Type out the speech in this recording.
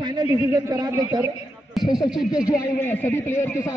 Final decision करार देकर special chief guest जो आए हुए हैं सभी प्लेयर के साथ।